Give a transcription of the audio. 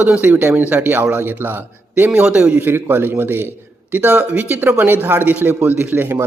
मधून सी विटॅमिनसाठी आवळा घेतला. ते मी होतो योगेश्वरी कॉलेजमध्ये. तिथं विचित्रपणे झाड दिसले, फुल दिसले हे मला.